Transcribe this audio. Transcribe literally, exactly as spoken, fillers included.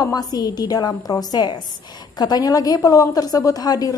Masih di dalam proses. Katanya lagi, peluang tersebut hadir.